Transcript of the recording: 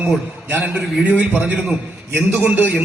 ഞാൻ എന്റെ ഒരു വീഡിയോയിൽ പറഞ്ഞിരുന്നു, എന്തുകൊണ്ട്.